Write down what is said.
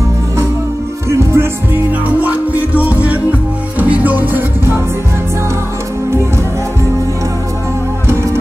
Him bless me now what me do again. Me no take nothing at all.